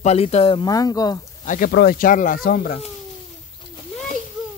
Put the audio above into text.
Palito de mango, hay que aprovechar la sombra.